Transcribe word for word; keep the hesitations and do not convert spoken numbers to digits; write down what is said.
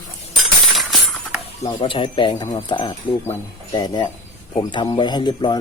เราก็ใช้แปรงทำความสะอาดลูกมัน แต่เนี่ยผมทำไว้ให้เรียบร้อย